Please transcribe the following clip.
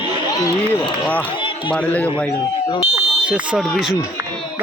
ই বাবা, বাড়ি লেগে বাইরে। শেষ শট বিশু।